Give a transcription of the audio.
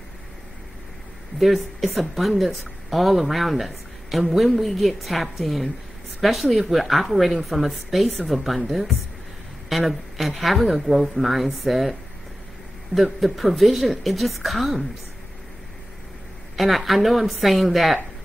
It's abundance all around us. And when we get tapped in, especially if we're operating from a space of abundance and having a growth mindset, the provision, it just comes. And I know I'm saying that